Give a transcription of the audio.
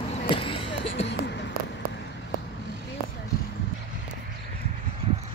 Servicio al turista.